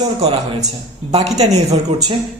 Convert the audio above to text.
করা হয়েছে। বাকিটা নির্ভর করছে।